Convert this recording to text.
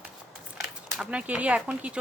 আপনার কেরিয়ার এখন কি?